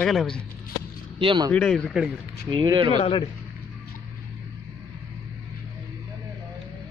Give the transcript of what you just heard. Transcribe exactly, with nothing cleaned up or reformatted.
ಏನ್ ಮಾಡ video recording video already.